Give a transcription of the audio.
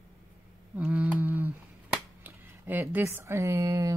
This.